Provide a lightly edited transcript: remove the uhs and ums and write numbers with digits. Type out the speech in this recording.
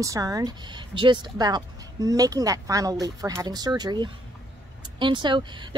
Concerned just about making that final leap for having surgery. And so